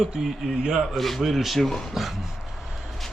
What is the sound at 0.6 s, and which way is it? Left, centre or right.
Speech, centre.